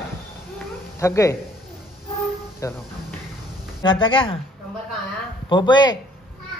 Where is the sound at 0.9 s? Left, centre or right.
Centre.